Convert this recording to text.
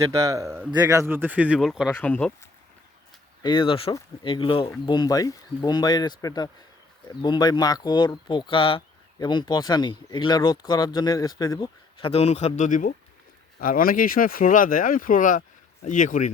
যেটা যে গাছগুলোতে ফিজিবল করা সম্ভব। এই যে দর্শক, এগুলো বোম্বাইয়ের স্প্রেটা, বোম্বাই মাকড় পোকা এবং পচানি এগুলা রোধ করার জন্য স্প্রে দিব, সাথে অনুখাদ্য দিব। আর অনেকে এই সময় ফ্লোরা দেয়, আমি ফ্লোরা ইয়ে করি না।